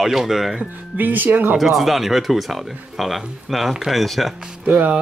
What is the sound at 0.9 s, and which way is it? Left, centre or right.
Speech, right.